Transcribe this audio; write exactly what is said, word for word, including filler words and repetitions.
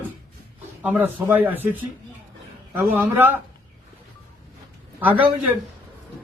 আমরা সবাই এসেছি এবং আমরা আগামী যে।